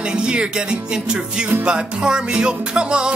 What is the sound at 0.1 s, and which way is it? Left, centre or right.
Music, centre.